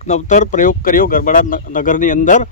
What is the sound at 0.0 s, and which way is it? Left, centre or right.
Speech, left.